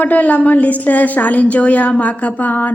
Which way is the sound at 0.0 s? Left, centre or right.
Left.